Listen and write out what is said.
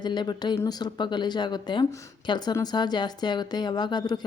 ಬಿಟ್ಟರೆ ಇನ್ನೂ ಸ್ವಲ್ಪ ಗಲೀಜಾಗುತ್ತೆ, ಕೆಲಸನೂ ಸಹ ಜಾಸ್ತಿ ಆಗುತ್ತೆ. ಯಾವಾಗಾದರೂ.